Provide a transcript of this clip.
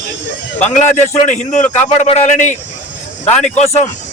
బంగ్లాదేశ్లోని హిందువులు కాపాడబడాలని, దానికోసం.